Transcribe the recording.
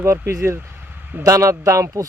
এবার পিজির দানার দাম।